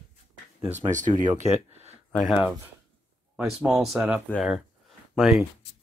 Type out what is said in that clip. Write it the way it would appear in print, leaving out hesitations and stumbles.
This is my studio kit. I have my small setup there, my